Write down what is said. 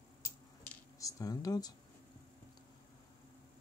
Standard.